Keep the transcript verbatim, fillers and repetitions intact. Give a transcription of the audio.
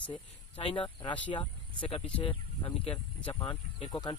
से China, Russia, से पीछे हमनी के जापान, एरको।